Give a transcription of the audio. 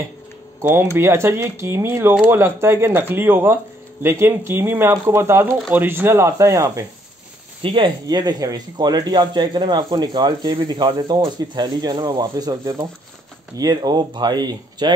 Com भी है। अच्छा ये कीमी लोगों को लगता है कि नकली होगा, लेकिन कीमी मैं आपको बता दूं ओरिजिनल आता है यहाँ पे, ठीक है। ये देखें भाई इसकी क्वालिटी आप चेक करें, मैं आपको निकाल के भी दिखा देता हूँ। इसकी थैली जो है ना मैं वापस रख देता हूँ। ये ओ भाई चेक।